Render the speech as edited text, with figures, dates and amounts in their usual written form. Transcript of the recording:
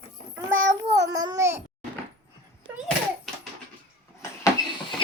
Mama.